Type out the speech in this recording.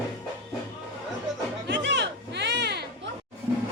হ্যাঁ।